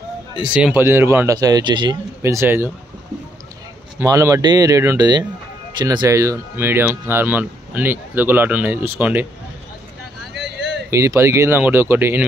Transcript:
Same 18 రూపాయలు అంట size వచ్చేసి, పెద్ద సైజు. మాల బట్టి రేటు ఉంటుంది. చిన్న size, medium, normal అన్నీ ఒకలాట ఉన్నాయి చూసుకోండి. ఇది 10 కేజీలు అనుకుంటుంది ఒకటి.